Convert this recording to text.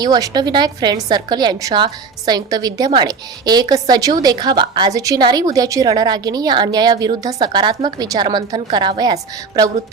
New Ashtavinayak friend circle यांच्या संयुक्त विद्यमाने एक सजीव देखावा, आजची नारी उद्याची रणरागिणी या अन्यायाविरुद्ध सकारात्मक विचारमंथन करावयास प्रवृत्त.